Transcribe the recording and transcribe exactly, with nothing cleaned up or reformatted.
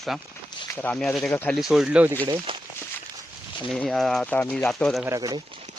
तर आम्ही आता त्याका खाली सोडलो तिकडे आणि आता आम्ही जातो आता घराकडे.